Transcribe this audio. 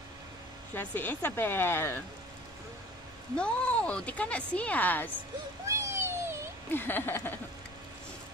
Siya si Isabel. No, they cannot see us.